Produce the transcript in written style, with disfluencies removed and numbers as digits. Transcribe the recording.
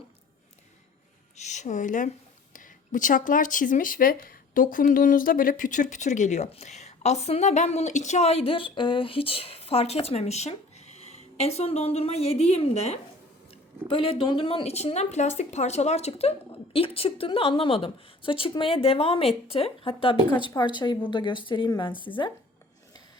Şöyle bıçaklar çizmiş ve dokunduğunuzda böyle pütür pütür geliyor. Aslında ben bunu 2 aydır hiç fark etmemişim. En son dondurma yediğimde böyle dondurmanın içinden plastik parçalar çıktı. İlk çıktığında anlamadım. Sonra çıkmaya devam etti. Hatta birkaç parçayı burada göstereyim ben size.